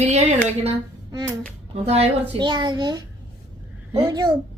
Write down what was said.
ബിരിയാണിയാണ് വെക്കണ? തായ കുറച്ച്. ഒരു.